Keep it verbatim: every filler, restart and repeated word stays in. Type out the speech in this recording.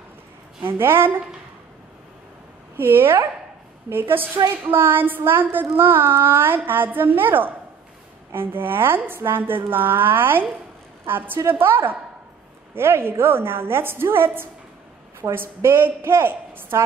And then here, make a straight line, slanted line at the middle. And then slanted line up to the bottom. There you go. Now let's do it for big K. Start.